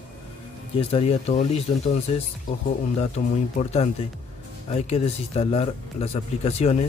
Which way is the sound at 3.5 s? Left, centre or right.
Centre.